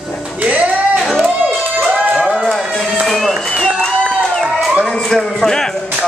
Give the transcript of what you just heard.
Yeah! All right, thank you so much. My name's Devin Frank. Yeah.